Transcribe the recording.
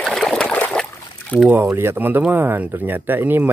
Wow, lihat teman-teman, ternyata ini